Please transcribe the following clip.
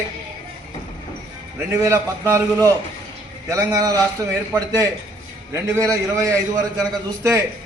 2014లో తెలంగాణ రాష్ట్రం ఏర్పడితే 2025 వరకు కనుక చూస్తే.